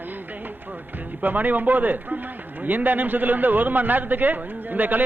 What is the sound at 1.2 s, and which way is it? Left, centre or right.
A man's voice, right.